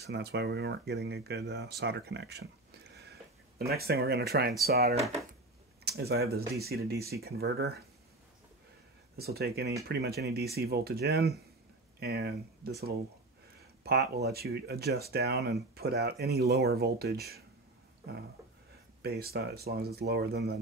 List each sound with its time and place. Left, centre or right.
0.0 s speech: right
9.1 s speech: right
19.0 s speech: right